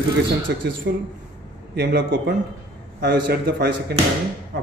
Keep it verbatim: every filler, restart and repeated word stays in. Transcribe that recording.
Verification successful. mLock opened. I have set the five second timing.